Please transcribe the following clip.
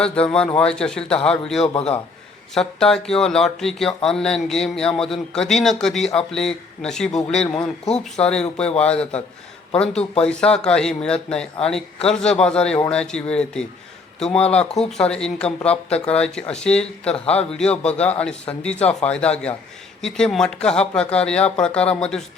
धनवान व्हायचे असेल तर हा व्हिडिओ बघा. सट्टा किंवा लॉटरी किंवा ऑनलाईन गेम यामधून कधी ना कधी आपले नशीब उघडेल म्हणून खूप सारे रुपये वाया जातात, परंतु पैसा काही मिळत नाही आणि कर्जबाजारी होण्याची वेळ येते. तुम्हाला खूप सारे इन्कम प्राप्त करायचे असेल तर हा व्हिडिओ बघा आणि संधीचा फायदा घ्या. इथे मटका हा प्रकार, या प्रकारामध्ये.